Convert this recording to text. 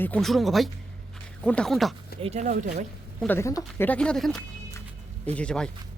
এই কোন সুড়ঙ্গ ভাই? কোনটা কোনটা? এইটা না ওইটা ভাই? কোনটা দেখেন তো, এটা কিনা দেখেন তো। এই যে ভাই।